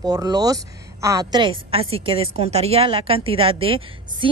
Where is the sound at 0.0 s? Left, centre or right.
Centre.